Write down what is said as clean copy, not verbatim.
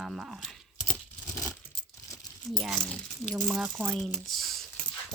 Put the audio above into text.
Mama. Oh. Yan, yung mga coins.